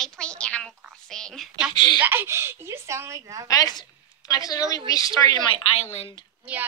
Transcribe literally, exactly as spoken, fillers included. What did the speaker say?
I play Animal Crossing. That's that. You sound like that. I acc- accidentally restarted my island. Yeah.